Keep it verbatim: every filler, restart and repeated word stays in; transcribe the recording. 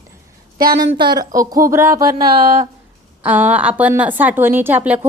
त्यानंतर खोबरं आपण आपण साठवणीचे आपल्या.